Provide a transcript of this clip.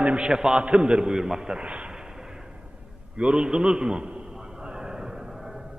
Benim şefaatimdir buyurmaktadır. Yoruldunuz mu?